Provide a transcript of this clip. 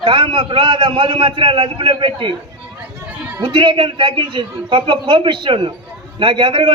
కామ క్రోధ మధుమత్సరాలు అదుపులో పెట్టి ఉద్రేకాన్ని తగ్గించి గొప్ప కోపిస్తాను. నాకు ఎదురుగా.